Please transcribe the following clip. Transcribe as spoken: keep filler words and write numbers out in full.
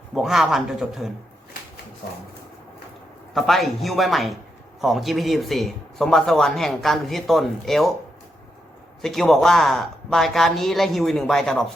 บวก ห้าพัน จนจบ turn สอง ต่อไปฮิวใบใหม่ของ จี พี ที สิบสี่ สมบัติสวรรค์แห่งการอุทิศตนเอล skill บอกว่าบายการ์ดนี้และฮิวอีกหนึ่งใบจาก drop.